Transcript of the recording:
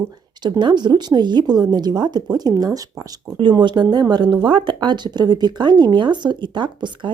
щоб нам зручно її було надівати потім на шпажку. Цибулю можна не маринувати, адже при випіканні м'ясо і так пускає.